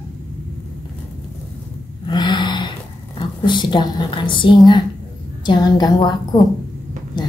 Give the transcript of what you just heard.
Aku sedang makan singa. Jangan ganggu aku. Nah,